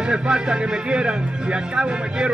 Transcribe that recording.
Hace falta que me quieran, si acabo me quiero.